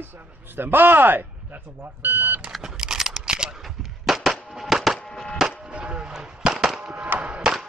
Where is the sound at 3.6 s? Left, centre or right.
Centre.